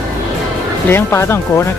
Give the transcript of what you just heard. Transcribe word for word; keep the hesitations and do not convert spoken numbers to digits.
เลี้ยงปลาต้องโกนะ